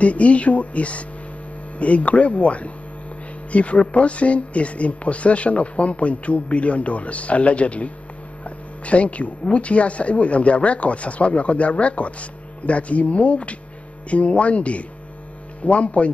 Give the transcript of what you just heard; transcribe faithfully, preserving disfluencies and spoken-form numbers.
The issue is a grave one. If a person is in possession of one point two billion dollars, Allegedly. Thank you, which he has, and their records, as far as we are concerned, their records, that he moved in one day one point.